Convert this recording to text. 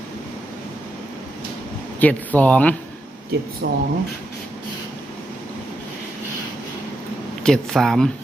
72 72 73